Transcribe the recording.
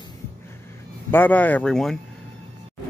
Bye-bye, everyone.